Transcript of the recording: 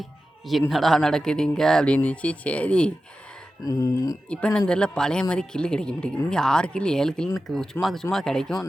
என்னடா நடக்குது இங்கே அப்படின்னு இருந்துச்சு. சரி, இப்போ என்னன்னு தெரில, பழைய மாதிரி கில்லு கிடைக்க மாட்டேங்குது. முந்தி 6 கில்லு 7 கில்லுன்னு சும்மா சும்மா கிடைக்கும்.